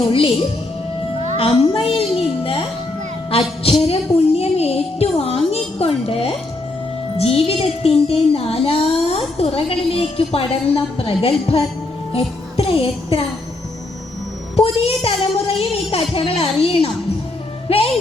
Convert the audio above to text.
ഉള്ളിൽ അമ്മയിൽ നിന്ന് അക്ഷരപുണ്യമേറ്റുവാങ്ങിക്കൊണ്ട് ജീവിതത്തിന്റെ നാനാ തുറകളിലേക്ക് പടർന്ന പ്രഗത്ഭർ എത്ര എത്ര. പുതിയ തലമുറയും ഈ കഥകൾ അറിയണം. വേണ്ട.